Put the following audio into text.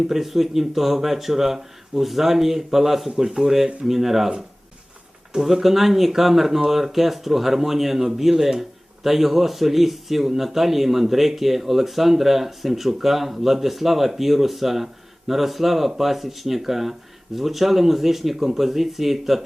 Присутнім того вечора у залі Палацу культури «Мінерал». У виконанні камерного оркестру «Гармонія Нобіле» та його солістів Наталії Мандрики, Олександра Семчука, Владислава Піруса, Мирослава Пасічника звучали музичні композиції та